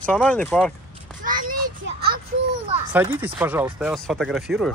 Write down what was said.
Национальный парк. Смотрите, акула. Садитесь, пожалуйста, я вас сфотографирую.